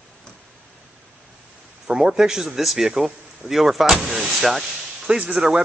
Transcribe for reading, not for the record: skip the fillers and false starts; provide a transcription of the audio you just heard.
For more pictures of this vehicle, or the over 500 in stock, please visit our website.